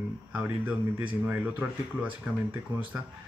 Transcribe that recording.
Abril de 2019. El otro artículo básicamente consta